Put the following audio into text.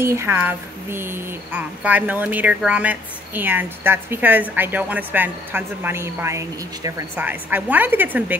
Have the 5mm grommets, and that's because I don't want to spend tons of money buying each different size. I wanted to get some big